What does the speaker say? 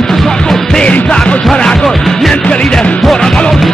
Sarkon, téli szákos harákon, nem kell ide forradalom.